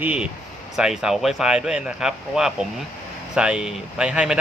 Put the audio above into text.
ที่ใส่เสา Wi-Fi ด้วยนะครับ เพราะว่าผมใส่ไปให้ไม่ได้